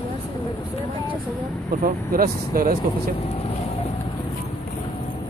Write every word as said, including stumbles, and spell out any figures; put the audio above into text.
Por favor, gracias, le agradezco, oficial.